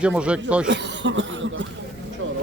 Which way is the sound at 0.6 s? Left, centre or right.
Right.